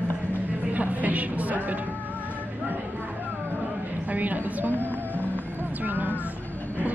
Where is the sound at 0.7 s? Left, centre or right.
Right.